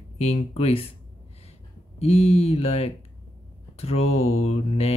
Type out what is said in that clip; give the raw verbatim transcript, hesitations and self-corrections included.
Increase.